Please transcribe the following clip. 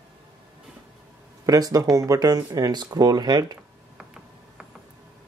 Press the home button and scroll ahead.